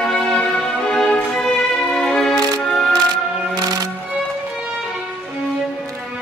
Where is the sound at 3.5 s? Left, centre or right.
Right.